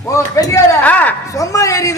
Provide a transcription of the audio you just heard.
ஓ பெரியார சும்மா எரியுது.